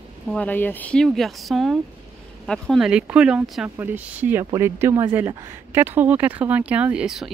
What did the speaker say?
Voilà, il y a filles ou garçons. Après, on a les collants, tiens, pour les filles, pour les demoiselles. 4,95 €.